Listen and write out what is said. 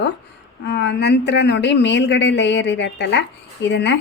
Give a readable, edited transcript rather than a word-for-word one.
ನಂತರ ನೋಡಿ ಮೇಲ್ಗಡೆ ಲೇಯರ್ ಇರತ್ತಲ್ಲ, ಇದನ್ನು.